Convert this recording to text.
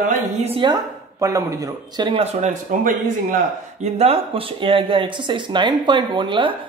ஈஸியாக பண்ண முடிஞ்சிடும். சரிங்களா ஸ்டூடெண்ட்ஸ்? ரொம்ப ஈஸிங்களா? இதுதான் கொஸ்டின் எக்ஸசைஸ் 9.1ல.